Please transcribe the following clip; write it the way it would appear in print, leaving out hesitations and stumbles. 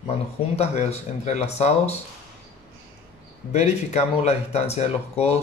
Manos juntas, dedos entrelazados. Verificamos la distancia de los codos.